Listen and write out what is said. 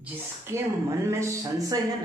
जिसके मन में संशय है।